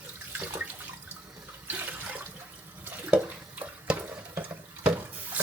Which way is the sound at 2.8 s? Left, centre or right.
Right.